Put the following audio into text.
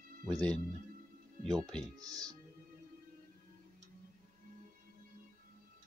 within your peace.